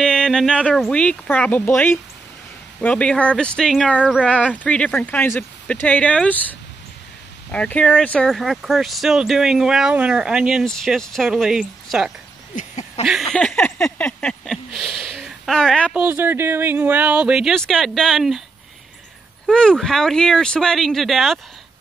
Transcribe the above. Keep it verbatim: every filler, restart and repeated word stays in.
In another week, probably, we'll be harvesting our uh, three different kinds of potatoes. Our carrots are, of course, still doing well, and our onions just totally suck. Our apples are doing well. We just got done whew, out here sweating to death.